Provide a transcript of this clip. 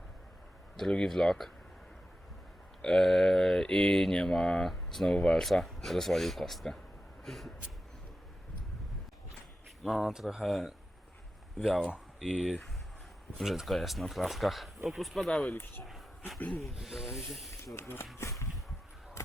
Drugi vlog. I nie ma znowu walca. Rozwalił kostkę. No, trochę wiało i brzydko jest na trawkach. No pospadały liście.